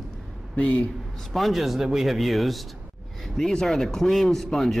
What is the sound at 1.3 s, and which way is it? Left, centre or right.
Speech, centre.